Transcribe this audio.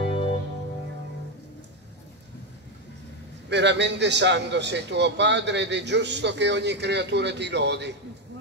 Veramente santo sei tu, o Padre, ed è giusto che ogni creatura ti lodi.